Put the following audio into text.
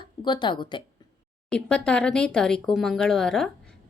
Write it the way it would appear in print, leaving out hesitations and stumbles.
ಗೊತ್ತಾಗುತ್ತೆ. 26ನೇ ತಾರೀಕು ಮಂಗಳವಾರ.